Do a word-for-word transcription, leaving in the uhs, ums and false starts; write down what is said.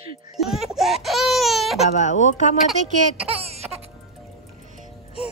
Baba, oh, come on, take it.